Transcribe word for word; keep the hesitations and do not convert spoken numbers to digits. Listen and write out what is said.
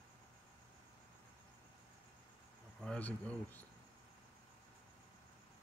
I'm high as a ghost.